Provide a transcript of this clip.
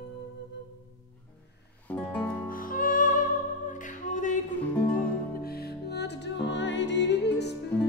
Hark how they groan that die despair.